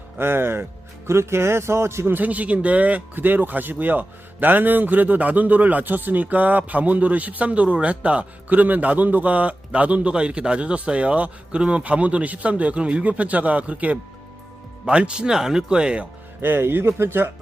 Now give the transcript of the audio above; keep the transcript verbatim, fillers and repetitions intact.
예, 그렇게 해서 지금 생식인데 그대로 가시고요. 나는 그래도 낮온도를 낮췄으니까 밤온도를 십삼 도로 했다. 그러면 낮온도가, 낮온도가 이렇게 낮아졌어요. 그러면 밤온도는 십삼 도예요. 그러면 일교편차가 그렇게 많지는 않을 거예요. 예, 일교편차.